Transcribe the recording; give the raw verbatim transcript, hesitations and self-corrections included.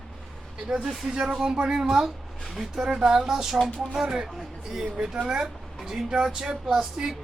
এটা হচ্ছে সিজারো কোম্পানির মাল। ভিতরে ডালটা সম্পূর্ণ মেটালের, রিংটা হচ্ছে প্লাস্টিক।